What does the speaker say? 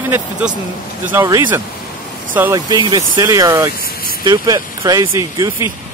Even if it doesn't, there's no reason. So like being a bit silly or like stupid, crazy, goofy.